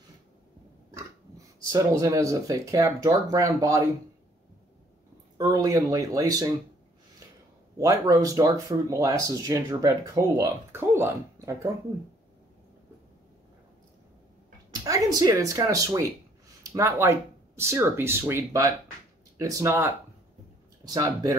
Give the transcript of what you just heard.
Settles in as a thick cap. Dark brown body. Early and late lacing. Light roast, dark fruit, molasses, gingerbread, cola. Cola. Okay. I can see it. It's kind of sweet. Not like syrupy sweet, but it's not bitter.